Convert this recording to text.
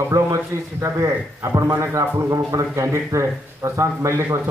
Problem ଅଛି, ସେଟା ବି ଆପଣମାନେ ଆପଣଙ୍କ କ୍ୟାଣ୍ଡିଡେଟ୍ ପ୍ରଶାନ୍ତ ମଲ୍ଲିକ।